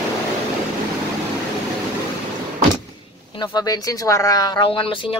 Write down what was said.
Innova bensin, suara raungan mesinnya.